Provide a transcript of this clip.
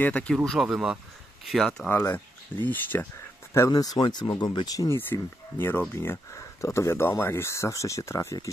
Taki różowy ma kwiat, ale liście w pełnym słońcu mogą być i nic im nie robi, nie? To wiadomo, jakieś zawsze się trafi jakiś.